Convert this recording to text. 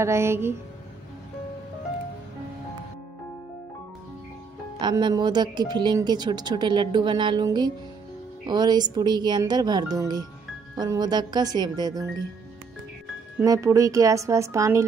रहेगी। अब मैं मोदक की फिलिंग के छोटे छोटे लड्डू बना लूँगी और इस पूड़ी के अंदर भर दूँगी और मोदक का शेप दे दूँगी। मैं पूड़ी के आसपास पानी।